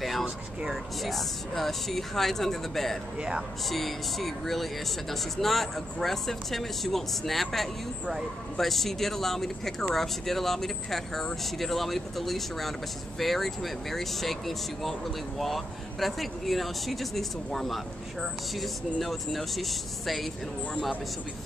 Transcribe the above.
Down. She's scared. She hides under the bed. Yeah. She really is shut down. She's not aggressive, timid. She won't snap at you. Right. But she did allow me to pick her up. She did allow me to pet her. She did allow me to put the leash around her. But she's very timid, very shaking. She won't really walk. But I think, you know, she just needs to warm up. Sure. She just knows to know she's safe and warm up, and she'll be